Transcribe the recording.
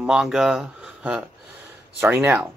Manga, starting now.